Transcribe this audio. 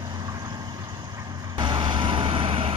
(no speech)